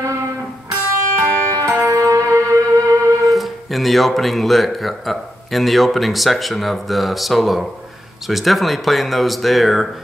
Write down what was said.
In the opening lick, in the opening section of the solo. So he's definitely playing those there.